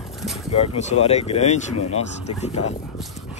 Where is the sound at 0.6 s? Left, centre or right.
Centre.